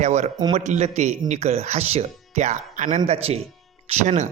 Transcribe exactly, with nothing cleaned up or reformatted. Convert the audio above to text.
त्यावर उमटलेलं ते निखळ हास्य, त्या आनंदाचे क्षण.